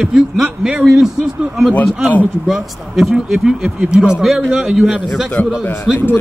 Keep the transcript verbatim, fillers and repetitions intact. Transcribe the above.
If you not marrying his sister, I'm gonna be honest with you, bro. If you if you if, if you don't marry her and you having sex with her and sleeping with